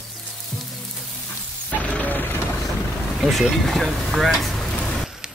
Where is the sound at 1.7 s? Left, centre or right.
Left.